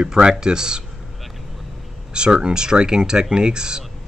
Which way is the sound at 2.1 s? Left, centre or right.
Right.